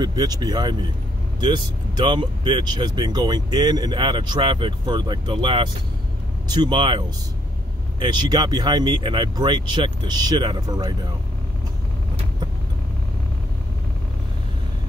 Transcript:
Bitch behind me. This dumb bitch has been going in and out of traffic for like the last 2 miles. And she got behind me and I brake checked the shit out of her right now.